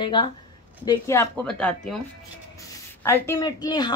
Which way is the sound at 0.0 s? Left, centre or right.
Centre.